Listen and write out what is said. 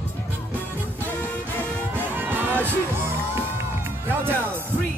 Countdown, 3.